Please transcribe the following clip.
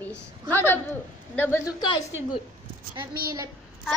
No, the bazooka is still good. Let me.